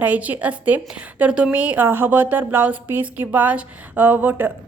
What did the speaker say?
भरायची असते. तर तुम्ही हवं तर ब्लाऊज पीस किंवा.